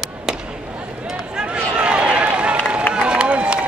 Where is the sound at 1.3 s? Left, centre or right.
Right.